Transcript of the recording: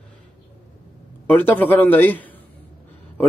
Ahorita aflojaron de ahí.